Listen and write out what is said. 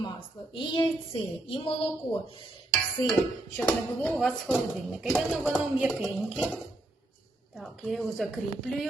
Масло, і яйце, і молоко. Все, щоб не було у вас холодильника. І воно м'якеньке. Так, я його закріплюю.